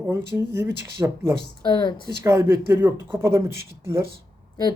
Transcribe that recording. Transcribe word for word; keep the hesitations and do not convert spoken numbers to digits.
Onun için iyi bir çıkış yaptılar. Evet. Hiç galibiyetleri yoktu. Kupada müthiş gittiler. Evet.